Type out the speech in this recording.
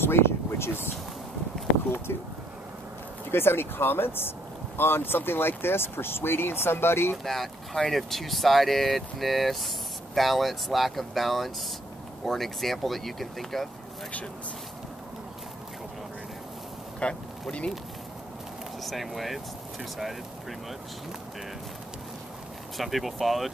Persuasion, which is cool too. Do you guys have any comments on something like this, persuading somebody, that kind of two-sidedness, balance, lack of balance, or an example that you can think of? Elections going on right now. Okay. What do you mean? It's the same way. It's two-sided, pretty much. And some people follow.